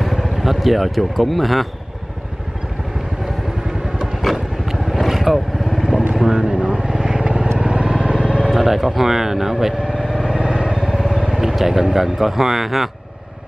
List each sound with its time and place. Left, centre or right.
0.0 s speech: centre
4.6 s vehicle: centre
5.8 s vehicle: centre
6.2 s vehicle: right
7.5 s vehicle: right
8.5 s speech: centre
9.8 s vehicle: right
10.9 s vehicle: centre
11.5 s speech: centre